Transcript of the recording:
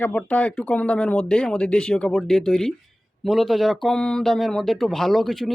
কাপড়টা একটু কম দামের মধ্যেই আমাদের দেশীয় কাপড় দিয়ে তৈরি। মূলত যারা কম দামের মধ্যে একটু ভালো কিছু।